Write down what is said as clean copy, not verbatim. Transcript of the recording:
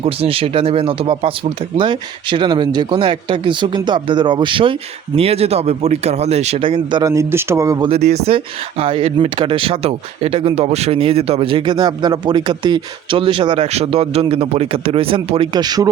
করছেন সেটা নেবেন, অথবা পাসপোর্ট থাকলে সেটা নেবেন। যে কোনো একটা কিছু কিন্তু আপনাদের অবশ্যই নিয়ে যেতে হবে পরীক্ষার হলে, সেটা কিন্তু তারা নির্দিষ্টভাবে বলে দিয়েছে। এডমিট কার্ডের সাথেও এটা কিন্তু অবশ্যই নিয়ে যেতে হবে। যেখানে আপনারা পরীক্ষার্থী 40,110 জন কিন্তু পরীক্ষার্থী রয়েছেন। পরীক্ষা শুরু।